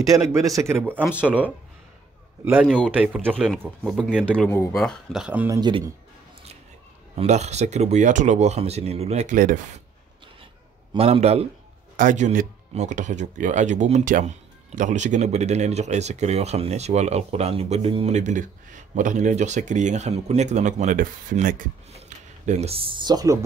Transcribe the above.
Tey nag benn secret bu am solo laa ñëw tey pour jox leen ko, ma bëgg ngeen déglu ma bu baax ndax am na njëriñ, ndax secret bu yaatu la boo xam si ni lu nekk lay def. Maanaam daal aajo nit moo ko tax a jóg. Yow aajo boo mënti am, ndax lu si gën a bëri dañ leen jox ay secret yoo xam ne si wàllu alxuraan ñu bëri dañu mën a bind, moo tax ñu leen jox secret yi nga xam ne ku nekk dana ko mën a def fi mu nekk. Dégg nga soxla.